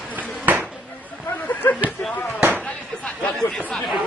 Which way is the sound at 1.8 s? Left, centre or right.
Right.